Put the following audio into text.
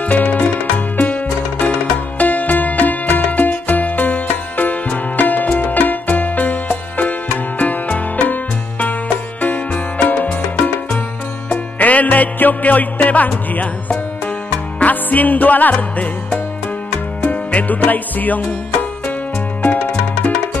El hecho que hoy te vayas haciendo alarde de tu traición.